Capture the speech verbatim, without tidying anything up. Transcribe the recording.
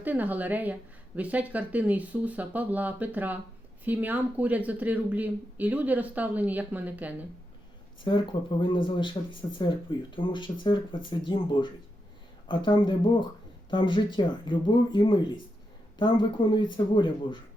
Картинна галерея, висять картини Ісуса, Павла, Петра, фіміам курять за три рублі, і люди розставлені, як манекени. Церква повинна залишатися церквою, тому що церква – це дім Божий. А там, де Бог, там життя, любов і милість, там виконується воля Божа.